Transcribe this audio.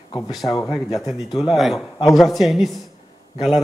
Konplexua horrek jaten dituela, edo ausartzia hainitz.